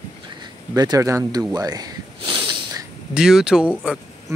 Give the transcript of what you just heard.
Better than Dubai. Due to